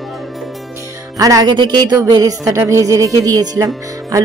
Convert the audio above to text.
আর আগে থেকেই তো বেরেস্তাটা ভেজে রেখে দিয়েছিলাম। আলু।